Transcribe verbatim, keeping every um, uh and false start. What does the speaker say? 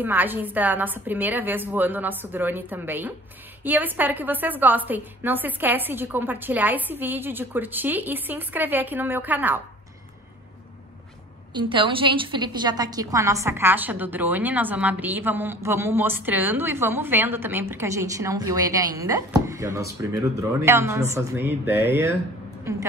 Imagens da nossa primeira vez voando o nosso drone também. E eu espero que vocês gostem. Não se esquece de compartilhar esse vídeo, de curtir e se inscrever aqui no meu canal. Então, gente, o Felipe já tá aqui com a nossa caixa do drone. Nós vamos abrir, vamos, vamos mostrando e vamos vendo também, porque a gente não viu ele ainda. É o nosso primeiro drone, a gente é o nosso... não faz nem ideia. Então,